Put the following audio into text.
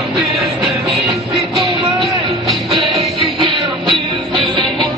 Business. He told me, take a year of business.